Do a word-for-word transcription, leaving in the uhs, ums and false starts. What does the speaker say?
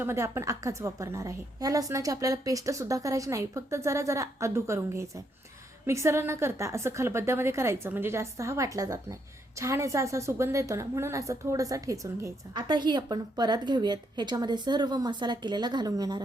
मध्ये आपण अख्खाच वापरणार आहे. ह्या लसणाची आपल्याला पेस्ट सुद्धा करायची नाही, फक्त जरा जरा अधू करून घ्यायचं आहे. मिक्सरला न करता असं खलबत्त्यामध्ये करायचं, म्हणजे जास्त हा वाटला जात नाही. छान याचा असा सुगंध येतो ना, म्हणून असं थोडासा ठेचून घ्यायचा. आता ही आपण परत घेऊयात. ह्याच्यामध्ये सर्व मसाला केलेला घालून घेणार.